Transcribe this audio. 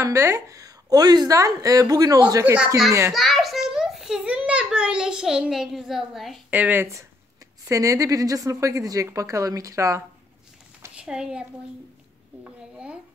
Perşembe. O yüzden bugün olacak Okula etkinliğe. başlarsanız sizin de böyle şeyleriniz olur. Evet. Seneye de birinci sınıfa gidecek bakalım İkra. Şöyle boyayalım.